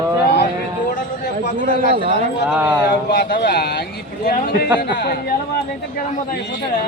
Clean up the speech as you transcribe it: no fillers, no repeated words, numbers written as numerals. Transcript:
దూడలు.